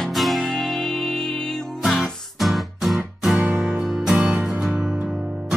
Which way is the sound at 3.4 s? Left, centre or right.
Right.